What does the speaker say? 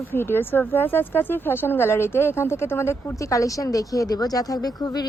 Video. So viewers, আজকে আছি fashion গ্যালারিতে। এখান থেকে তোমাদের কুর্তি কালেকশন দেখিয়ে দেবো, যা থাকবে খুবই।